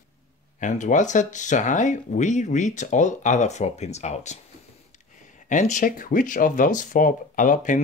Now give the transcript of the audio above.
And while set to high, we read all other 4 pins out and check which of those 4 other pins.